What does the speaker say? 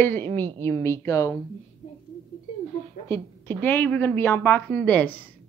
Nice to meet you, Meeko. Nice to meet you too. Today we're going to be unboxing this.